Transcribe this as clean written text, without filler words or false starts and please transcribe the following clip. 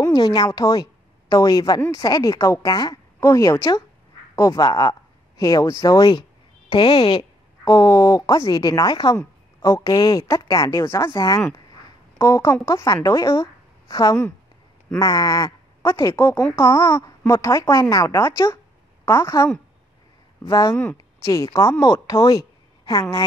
Như nhau thôi. Tôi vẫn sẽ đi câu cá, cô hiểu chứ? Cô vợ, hiểu rồi. Thế cô có gì để nói không? Ok, tất cả đều rõ ràng. Cô không có phản đối ư? Không. Mà có thể cô cũng có một thói quen nào đó chứ? Có không? Vâng, chỉ có một thôi. Hàng ngày.